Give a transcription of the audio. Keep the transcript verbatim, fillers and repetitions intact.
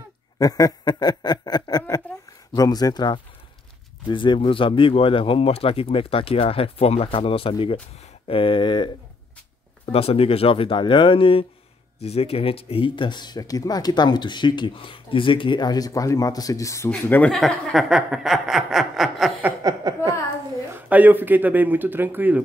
Vamos entrar. Vamos entrar. Dizer, meus amigos, olha, vamos mostrar aqui como é que tá aqui a reforma da casa da nossa amiga, é, nossa amiga jovem Daliane. Dizer que a gente... Eita, aqui, mas aqui tá muito chique. Dizer que a gente quase mata você de susto, né, mãe? Quase. Aí eu fiquei também muito tranquilo.